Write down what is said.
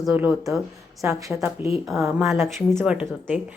सजवलं होतं, साक्षात आपली महालक्ष्मीच वाटत होते.